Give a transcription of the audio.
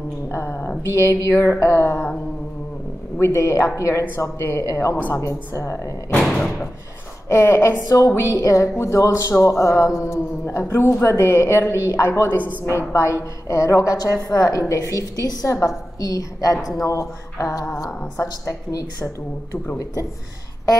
behavior with the appearance of the Homo sapiens in Europe. And so we could also prove the early hypothesis made by Rogachev in the 50s, but he had no such techniques to prove it.